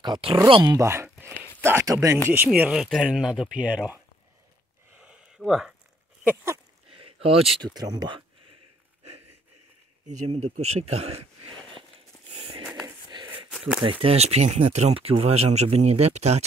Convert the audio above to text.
Trąba. Ta to będzie śmiertelna dopiero. Chodź tu, trąba. Idziemy do koszyka. Tutaj też piękne trąbki, uważam, żeby nie deptać.